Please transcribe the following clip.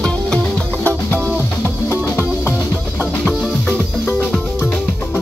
(no speech)